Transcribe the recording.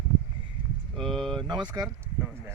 नमस्कार. नमस्कार.